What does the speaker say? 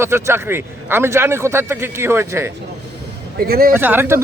বছর চাকরি, আমি জানি কোথা থেকে কি হয়েছে। এখানে আচ্ছা, আরেকটা।